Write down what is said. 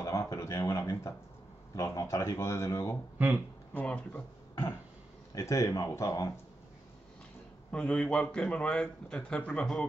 Demás, pero tiene buena pinta. Los nostálgicos, desde luego. No me ha flipado. Este me ha gustado, vamos. Bueno, yo igual que Manuel, este es el primer juego.